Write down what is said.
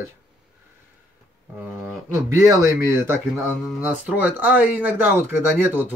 Ну, белыми так и настроят. А иногда вот, когда нет, вот.